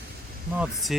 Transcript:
Ну, от з цієї